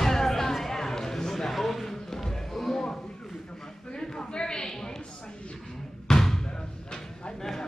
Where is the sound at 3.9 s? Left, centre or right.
Left.